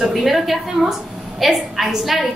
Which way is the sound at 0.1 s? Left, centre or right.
Centre.